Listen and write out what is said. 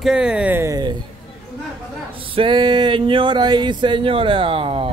¿Qué? Señora y señora.